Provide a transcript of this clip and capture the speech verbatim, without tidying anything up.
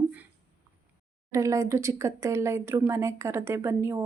ಎಲ್ಲ ಇದ್ದರು, ಚಿಕ್ಕತ್ತೆ ಎಲ್ಲ ಇದ್ದರು. ಮನೆಗೆ ಕರೆದೆ, ಬನ್ನಿ.